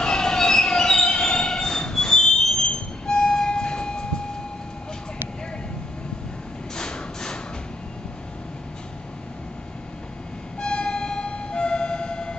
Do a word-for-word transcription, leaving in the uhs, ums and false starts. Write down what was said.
Okay, there it is.